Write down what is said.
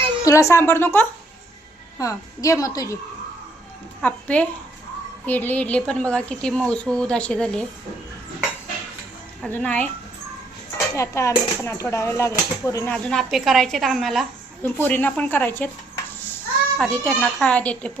तुला सांबार नको? हां, घे मग तुझी आप्पे. इडली. इडली पण बघा किती मऊसूद अशी झाली आहे. अजून आहे ते आता आम्ही पण थोडा वेळ लागला की पोरींना अजून आप्पे करायचेत आम्हाला, अजून पोरींना पण करायचेत. आधी त्यांना खाया देते.